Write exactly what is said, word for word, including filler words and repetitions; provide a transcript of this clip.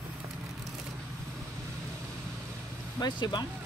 Ouais, c'est bon.